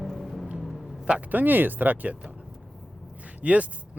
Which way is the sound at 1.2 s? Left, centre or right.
Right.